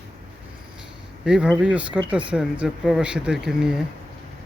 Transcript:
এইভাবে ইউজ করতেছেন যে প্রবাসীদেরকে নিয়ে।